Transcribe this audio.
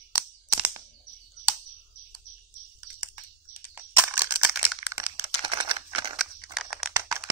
(no speech)